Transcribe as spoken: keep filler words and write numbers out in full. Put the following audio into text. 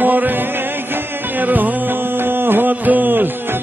Μωρέ γερόντος.